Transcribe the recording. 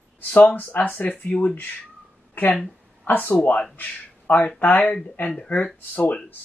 Songs as refuge can assuage our tired and hurt souls.